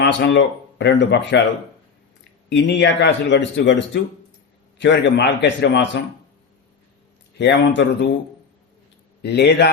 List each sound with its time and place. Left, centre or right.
0.0 s speech: left
2.5 s speech: left
7.3 s speech: left
9.2 s speech: left